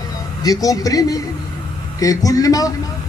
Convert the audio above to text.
Décomprimé، كيكون الماء.